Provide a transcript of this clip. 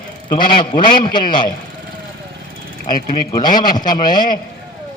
तुम्हाला गुलाम केलेला आहे आणि तुम्ही गुलाम असल्यामुळे.